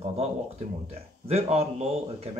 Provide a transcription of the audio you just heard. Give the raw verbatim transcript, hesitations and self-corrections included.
قضاء وقت ممتع. There are law كمان.